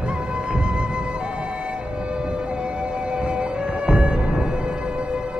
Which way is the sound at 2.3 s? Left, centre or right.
Right.